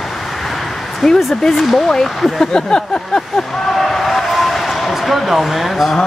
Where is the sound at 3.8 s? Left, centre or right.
Centre.